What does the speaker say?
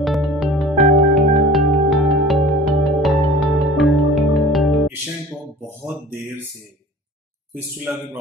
Patient को बहुत देर से फिस्टुला की।